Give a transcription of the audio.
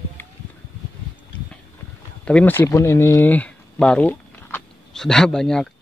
Tapi meskipun ini baru, sudah banyak.